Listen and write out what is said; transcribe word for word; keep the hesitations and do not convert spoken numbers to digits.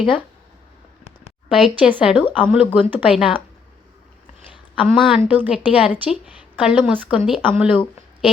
Byte చేశాడు అమ్ములు గొంతు పైన. అమ్మా అంటూ గట్టిగా అరిచి కళ్ళు మూసుకుంది అమ్ములు.